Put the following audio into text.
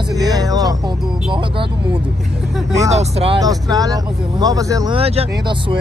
Brasileiro do Japão, ao redor do mundo. Tem da Austrália, Nova Zelândia, tem da Suécia.